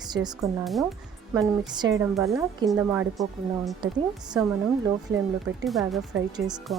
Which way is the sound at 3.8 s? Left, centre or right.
Centre.